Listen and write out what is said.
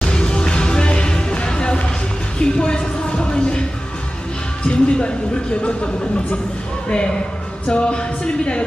네, 안녕하세요. 김포에서 사업하고 있는 제 무대도 아니고 왜 이렇게 열정적으로 보는지. 네, 저 슬림비다.